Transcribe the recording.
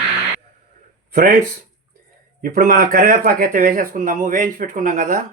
Friends, ఇప్పుడు మనం కరివేపాకు అయితే వేసేసుకుందాము. వేయించి పెట్టుకున్నాం కదా.